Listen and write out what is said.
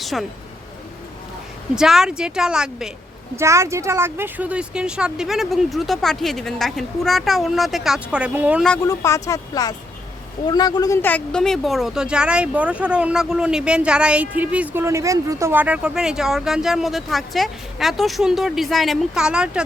যার যেটা লাগবে, যার যেটা লাগবে শুধু স্ক্রিনশট দিবেন এবং দ্রুত পাঠিয়ে দিবেন। দেখেন পুরাটা ওড়নাতে কাজ করে এবং ওড়নাগুলো 5 হাত প্লাস, ওড়নাগুলো কিন্তু একদমই বড়। তো যারা এই বড় সড়ো ওড়নাগুলো নেবেন, যারা এই থ্রি পিসগুলো নেবেন, দ্রুত অর্ডার করবেন। এই যে অর্গানজার মধ্যে থাকছে এত সুন্দর ডিজাইন এবং কালারটা।